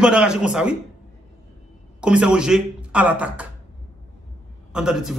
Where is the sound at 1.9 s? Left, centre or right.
Centre.